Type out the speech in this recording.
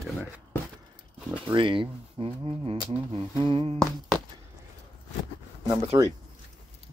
Getting there. Number 3. Number 3.